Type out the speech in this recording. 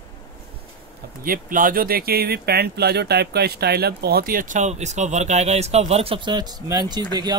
अब ये प्लाजो देखिए, ये भी pant palazzo type का स्टाइल है, बहुत ही अच्छा इसका वर्क आएगा। इसका वर्क सबसे मेन चीज देखिए।